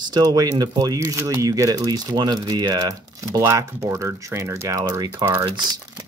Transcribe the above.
Still waiting to pull. Usually you get at least one of the black bordered Trainer Gallery cards.